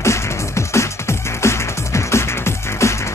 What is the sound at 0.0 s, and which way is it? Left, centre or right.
Music, left.